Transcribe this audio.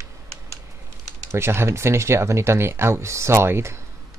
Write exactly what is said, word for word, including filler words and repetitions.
which I haven't finished yet. I've only done the outside.